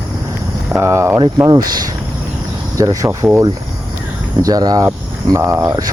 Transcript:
অনেক মানুষ যারা সফল, যারা।